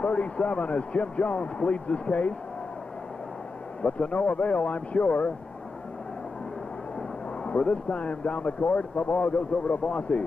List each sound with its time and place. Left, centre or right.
0.0 s speech: left
3.8 s speech: left
7.0 s speech: left